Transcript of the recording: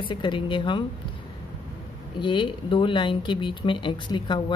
कैसे करेंगे हम? ये दो लाइन के बीच में x लिखा हुआ।